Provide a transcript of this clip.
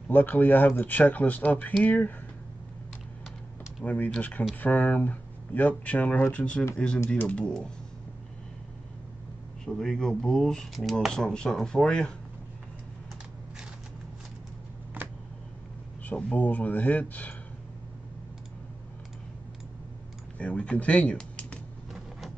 Luckily, I have the checklist up here. Let me just confirm. Yep, Chandler Hutchison is indeed a Bull. So there you go, Bulls. A little something, something for you. So Bulls with a hit. And we continue.